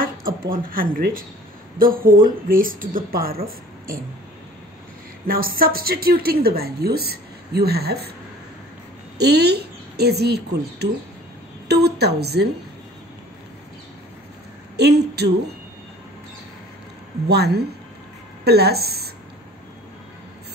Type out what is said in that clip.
Upon 100, the whole raised to the power of n. Now substituting the values, you have A is equal to 2000 into 1 plus